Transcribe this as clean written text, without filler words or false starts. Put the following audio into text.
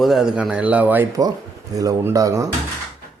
அதுக்கான எல்லா வாய்ப்பும் இதில் உண்டாகும்.